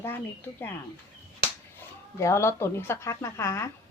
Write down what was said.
ได้มีทุกอย่าง เดี๋ยวเราตุ๋นอีกสักพักนะคะ